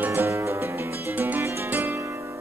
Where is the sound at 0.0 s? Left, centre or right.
Right.